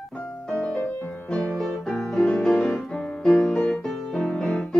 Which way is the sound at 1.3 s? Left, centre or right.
Centre.